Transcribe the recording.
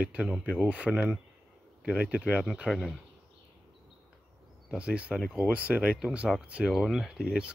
Und Berufenen gerettet werden können. Das ist eine große Rettungsaktion, die jetzt